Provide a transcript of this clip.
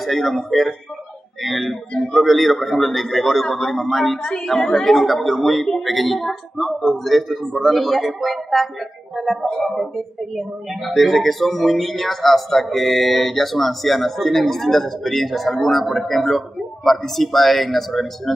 Si hay una mujer en mi propio libro, por ejemplo, el de Gregorio Condori Mamani, la mujer tiene un capítulo muy pequeñito, ¿no? Entonces esto es importante porque cuentan de qué experiencia. Desde que son muy niñas hasta que ya son ancianas, tienen distintas experiencias. Alguna, por ejemplo, participa en las organizaciones.